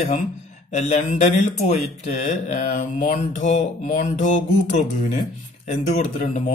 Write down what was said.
അദ്ദേഹം ലണ്ടനിൽ പോയിട്ട് മോണ്ടോഗു പ്രഭുവിന് എന്ത് കൊടുത്തിട്ടുണ്ട്?